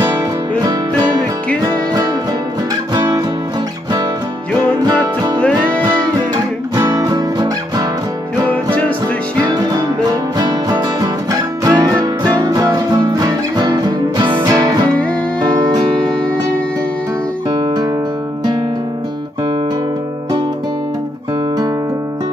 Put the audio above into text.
But then again, you're not to blame. You're just a human, victim of the insane.